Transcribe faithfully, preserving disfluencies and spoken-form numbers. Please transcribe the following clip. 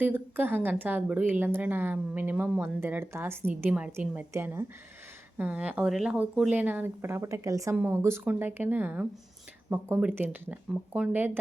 ಇದಕ್ಕೆ ಹಂಗೆ ಅನ್ಸಾತ್ ಬಿಡು, ಇಲ್ಲಾಂದ್ರೆ ನಾ ಮಿನಿಮಮ್ ಒಂದೆರಡು ತಾಸು ನಿದ್ದೆ ಮಾಡ್ತೀನಿ ಮಧ್ಯಾಹ್ನ. ಅವರೆಲ್ಲ ಹೋದ ಕೂಡಲೇ ನಾನು ಪಟ ಪಟ ಕೆಲಸ ಮುಗಿಸ್ಕೊಂಡಾಕೆನ ಮಕ್ಕೊಂಬಿಡ್ತೀನಿ ರೀ. ನಾ ಮಕ್ಕೊಂಡೆದ್ದು.